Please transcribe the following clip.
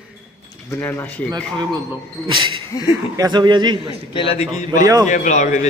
Banana shake. मैं खा के बोलता हूँ। कैसे हो भैया जी? केला दिखी। बढ़िया हो? ब्लॉग दे।